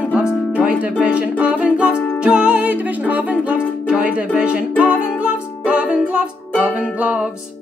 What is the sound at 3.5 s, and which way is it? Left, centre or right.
Music, right.